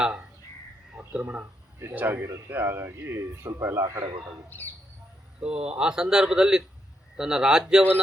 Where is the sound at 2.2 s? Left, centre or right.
Right.